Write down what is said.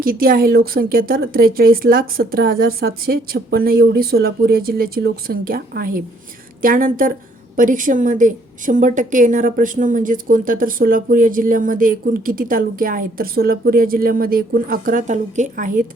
किती आहे लोकसंख्या? तर 43,17,756 एवढी सोलापूर या जिल्ह्याची लोकसंख्या आहे. त्यानंतर परीक्षेमध्ये 100% येणारा प्रश्न म्हणजेच कोणता? तर सोलापूर या जिल्ह्यामध्ये एकूण किती तालुके आहेत? तर सोलापूर या जिल्ह्यामध्ये एकूण 11 तालुके आहेत.